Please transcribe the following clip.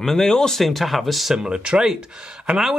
And they all seem to have a similar trait. And I